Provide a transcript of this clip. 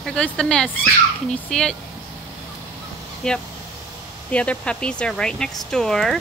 There goes the mist. Can you see it? Yep. The other puppies are right next door.